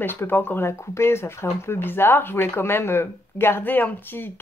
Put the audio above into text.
Mais je peux pas encore la couper, ça ferait un peu bizarre. Je voulais quand même garder un petit